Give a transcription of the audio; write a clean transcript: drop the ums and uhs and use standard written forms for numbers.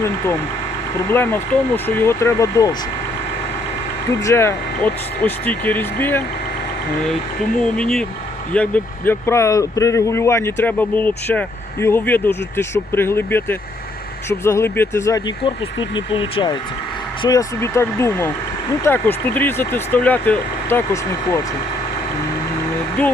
Винтом. Проблема в тому, що його треба довше. Тут вже от ось стільки різьби, тому мені якби, при регулюванні треба було б ще його видовжити, щоб приглибити, щоб заглибити задній корпус, тут не виходить. Що я собі так думав? Ну також тут різати, вставляти також не хочу.